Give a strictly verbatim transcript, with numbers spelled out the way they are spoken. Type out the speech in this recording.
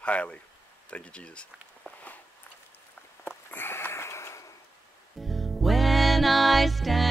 Highly. Thank you, Jesus. When I stand.